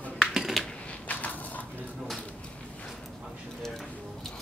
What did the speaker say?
There's no function there to.